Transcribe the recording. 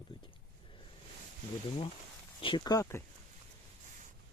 Будуть. Будемо чекати.